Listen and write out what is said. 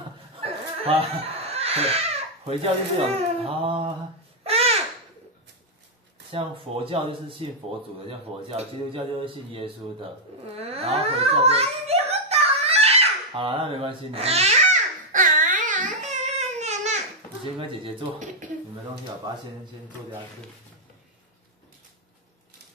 啊，回教就是有啊，像佛教就是信佛祖的，像佛教；基督教就是信耶稣的，然后回教就。好了，那没关系，你先跟姐姐做，你们东西，爸爸先做家事。